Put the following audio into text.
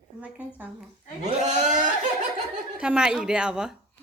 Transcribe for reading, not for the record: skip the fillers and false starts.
มาทั้งสองค่ะ ถ้ามาอีกได้เอาปะ